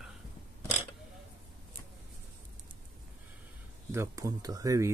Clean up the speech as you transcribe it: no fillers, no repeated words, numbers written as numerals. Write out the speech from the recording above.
Dos puntos de vida.